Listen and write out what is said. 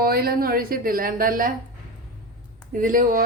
ഓയിലൊന്നും ഒഴിച്ചിട്ടില്ല, കണ്ടല്ലേ? ഇതിൽ.